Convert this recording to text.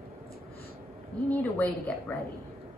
You need a way to get ready.